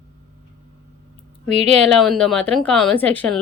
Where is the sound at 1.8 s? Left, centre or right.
Centre.